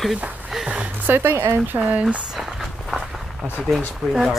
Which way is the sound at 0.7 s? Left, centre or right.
Right.